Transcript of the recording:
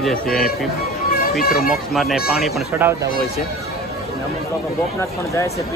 જે છે પિતૃ મોક્ષ માટે પાણી પણ ચડાવતા હોય છે અને અમુક લોકો ગોપનાથ પણ જાય છે.